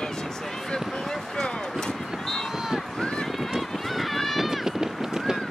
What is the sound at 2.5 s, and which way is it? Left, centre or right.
Run, centre.